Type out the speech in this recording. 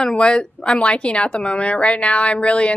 On what I'm liking at the moment. Right now, I'm really